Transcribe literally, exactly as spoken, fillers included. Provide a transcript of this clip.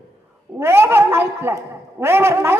Over நைட்ல over.